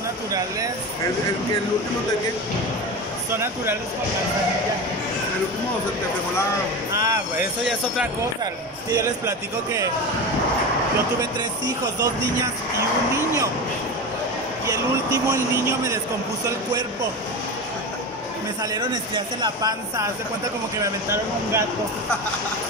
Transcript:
Naturales. El último de qué? Son naturales con manzanilla. El último se te pegó la... Ah, eso ya es otra cosa. Es que yo les platico que yo tuve 3 hijos, 2 niñas y un niño. Y el último, el niño, me descompuso el cuerpo. Me salieron estrías en la panza. Haz de cuenta como que me aventaron un gato.